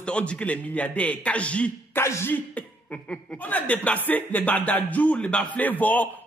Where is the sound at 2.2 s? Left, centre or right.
Left.